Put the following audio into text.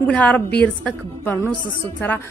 نقولها ربي يرزقك برنوس السترة.